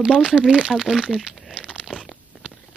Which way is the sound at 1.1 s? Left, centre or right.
Centre.